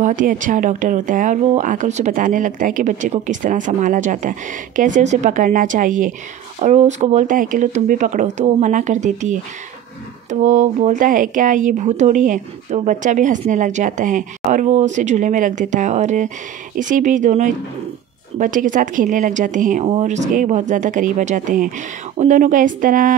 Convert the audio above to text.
बहुत ही अच्छा डॉक्टर होता है और वो आकर उसे बताने लगता है कि बच्चे को किस तरह संभाला जाता है, कैसे उसे पकड़ना चाहिए। और वो उसको बोलता है कि लो तुम भी पकड़ो, तो वो मना कर देती है। तो वो बोलता है क्या ये भूत थोड़ी है, तो बच्चा भी हंसने लग जाता है और वो उसे झूले में रख देता है। और इसी बीच दोनों बच्चे के साथ खेलने लग जाते हैं और उसके बहुत ज़्यादा करीब आ जाते हैं। उन दोनों का इस तरह।